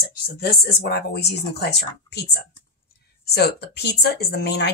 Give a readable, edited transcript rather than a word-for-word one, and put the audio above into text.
So this is what I've always used in the classroom, pizza. So the pizza is the main idea.